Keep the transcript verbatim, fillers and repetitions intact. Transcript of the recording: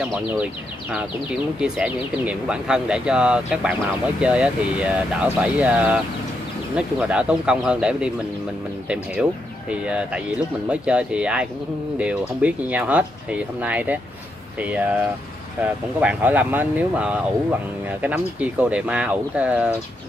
Cho mọi người à, cũng chỉ muốn chia sẻ những kinh nghiệm của bản thân để cho các bạn nào mới chơi á, thì đỡ phải, nói chung là đỡ tốn công hơn để đi mình mình mình tìm hiểu. Thì tại vì lúc mình mới chơi thì ai cũng đều không biết như nhau hết. Thì hôm nay đó thì cũng có bạn hỏi Lâm á, nếu mà ủ bằng cái nấm Trichoderma ủ.